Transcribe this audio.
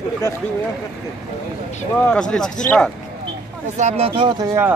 Cage اللي تحت شحال؟ صعب لا تهوت يا.